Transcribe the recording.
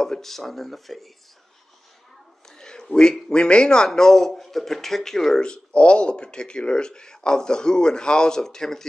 Son in the faith. We may not know the particulars, all the particulars of the who and hows of Timothy.